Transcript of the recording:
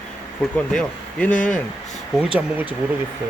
볼 건데요. 얘는 먹을지 안 먹을지 모르겠어요.